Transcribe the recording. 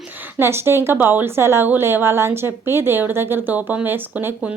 Next ఇంకా bowls ఎలాగూ లేవాలని చెప్పి దేవుడి దగ్గర ధూపం వేసుకునే.